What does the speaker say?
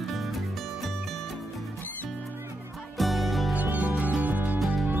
(no speech)